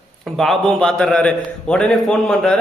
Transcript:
பாபுவும் பாத்துறாரு. உடனே ஃபோன் பண்றாரு.